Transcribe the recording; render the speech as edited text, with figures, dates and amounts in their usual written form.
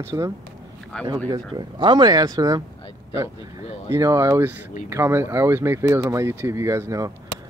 Answer them. I hope you guys enjoy. I'm going to answer them. I don't think you will. You know, I always comment. I always make videos on my YouTube. You guys know.